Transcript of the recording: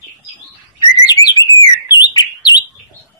(no speech)